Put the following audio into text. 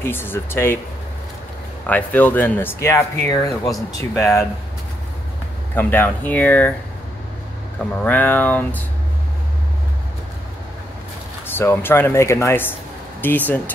Pieces of tape. I filled in this gap here that wasn't too bad. Come down here, come around. So I'm trying to make a nice, decent